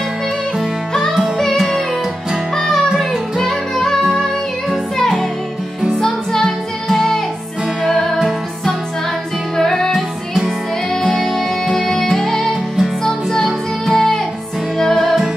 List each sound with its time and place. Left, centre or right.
2.5 s music: centre
6.9 s music: centre
7.8 s music: centre
9.6 s music: centre
11.0 s music: centre